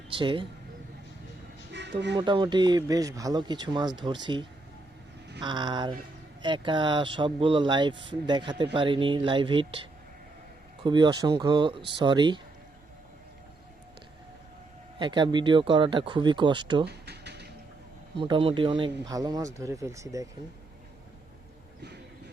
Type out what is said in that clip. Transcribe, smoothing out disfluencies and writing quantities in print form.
হচ্ছে। তো মোটামুটি বেশ ভালো কিছু মাছ ধরছি। আর একা সবগুলো লাইভ দেখাতে পারিনি, লাইভ হিট, খুবই অসংখ্য সরি। একা ভিডিও করাটা খুবই কষ্ট। মোটামুটি অনেক ভালো মাছ ধরে ফেলছি, দেখেন।